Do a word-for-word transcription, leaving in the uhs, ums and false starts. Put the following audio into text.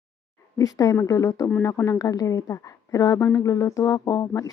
This time, magluluto muna ako ng kaldereta. Pero habang nagluluto ako, mag